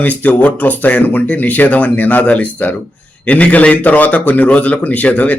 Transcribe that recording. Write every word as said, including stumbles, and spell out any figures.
ఇస్తే ఓట్లు వస్తాయనుకుంటే నిషేధం అని నినాదాలు ఇస్తారు. ఎన్నికలైన తర్వాత కొన్ని రోజులకు నిషేధం.